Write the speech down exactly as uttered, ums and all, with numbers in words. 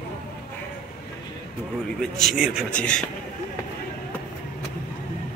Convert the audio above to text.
গরিবের চীনের প্রাচীর।